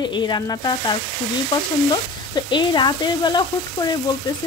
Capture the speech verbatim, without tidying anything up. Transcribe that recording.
এই রান্নাটা তার খুবই পছন্দ। তো এই রাতের বেলা হুট করে বলতেছে।